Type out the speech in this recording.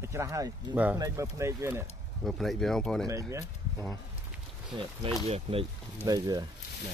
ច្រាស់ហើយភ្នែកមើលភ្នែកវានេះ មើលភ្នែកវាបងប្អូននេះ ភ្នែកវានេះភ្នែកវាភ្នែកវា។